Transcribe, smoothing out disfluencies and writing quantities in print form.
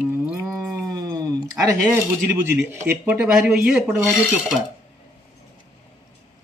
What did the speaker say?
ଆରେ ହେ, ବୁଝିଲି ବୁଝିଲି, ଏପଟେ ବାହାରିବ ଇଏ, ଏପଟେ ବାହାରିବ ଚୋପା।